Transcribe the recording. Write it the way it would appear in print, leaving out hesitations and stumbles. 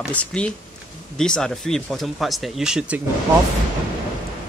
Basically, these are the few important parts that you should take note of.